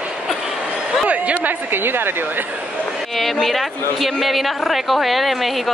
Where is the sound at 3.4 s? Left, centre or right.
Centre.